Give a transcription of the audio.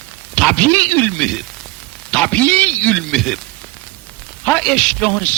Tabiül mühib. Tabiül mühib. Ha eşeğin.